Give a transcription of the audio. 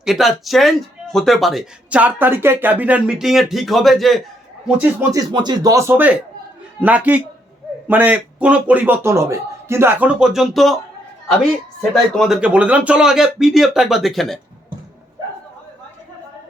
এটা চেঞ্জ হতে পারে। 4 তারিখে ক্যাবিনেট মিটিংয়ে ঠিক হবে যে 25 25 25 10 হবে নাকি মানে কোনো পরিবর্তন হবে, কিন্তু এখনো পর্যন্ত আমি সেটাই তোমাদেরকে বলে দিলাম। চলো আগে পিডিএফটা একবার দেখে নে।